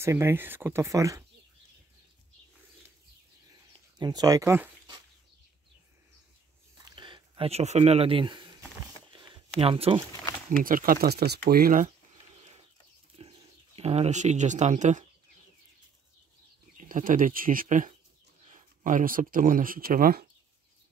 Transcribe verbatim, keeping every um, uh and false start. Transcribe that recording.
Să-i mai scot afară din țoaică. Aici o femelă din Neamțu. Am încercat astăzi puile. Are și gestantă. Data de cincisprezece. Mai are o săptămână și ceva.